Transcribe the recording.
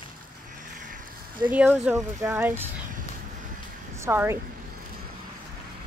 Video's over, guys. Sorry.